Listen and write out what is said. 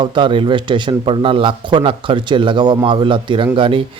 આવતા railway station પરના લાખોના ખર્ચે લગાવવામાં આવેલા તિરંગાની.